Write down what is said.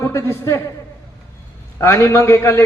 कुठे दिसते? आणि मग एका.